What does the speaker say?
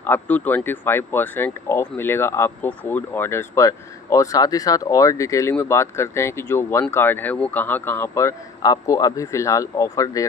Up to 25% of मिलेगा आपको food orders पर। और साथ ही साथ और डिटेलिंग में बात करते हैं कि जो वन कार्ड है वो कहाँ कहाँ पर आपको अभी फ़िलहाल ऑफ़र दे।